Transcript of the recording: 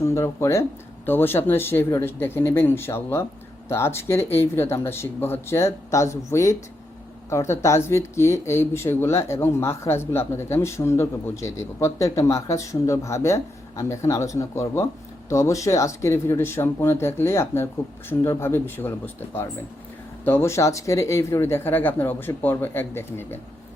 সুন্দর করে। তো অবশ্যই আপনারা সেই ভিডিওটা দেখে নেবেন ইনশাআল্লাহ। তো আজকের এই ভিডিওতে আমরা শিখব হচ্ছে তাজউইদ, অর্থাৎ তাজউইদ কি এই বিষয়গুলো এবং মাখরাজগুলো আপনাদেরকে আমি সুন্দর করে বুঝিয়ে দেবো। প্রত্যেকটা মাখরাজ সুন্দরভাবে আমি এখানে আলোচনা করব। তো অবশ্যই আজকের এই ভিডিওটি সম্পূর্ণ দেখলেই আপনারা খুব সুন্দরভাবে বিষয়গুলো বুঝতে পারবেন। তো অবশ্যই আজকের এই ভিডিওটি দেখার আগে আপনারা অবশ্যই পর্ব 1 দেখে নেবেন।